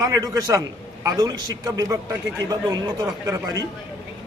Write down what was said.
Education, আধুনিক শিক্ষা বিভাগটাকে কীভাবে উন্নত রাখতে পারি।